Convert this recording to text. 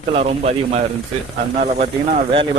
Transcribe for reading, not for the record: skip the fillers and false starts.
ரொம்ப அதிகமாக இருந்துச்சு. அதனால பார்த்தீங்கன்னா வேலை.